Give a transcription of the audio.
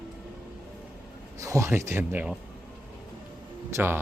소환이 됐네요. 자,